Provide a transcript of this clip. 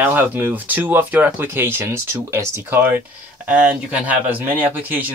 Now have moved two of your applications to SD card, and you can have as many applications.